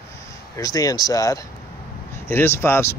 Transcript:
Here's the inside. It is a 5.